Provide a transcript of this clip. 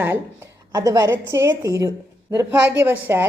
അത് വരച്ചേ തീരൂ. നിർഭാഗ്യവശാൽ.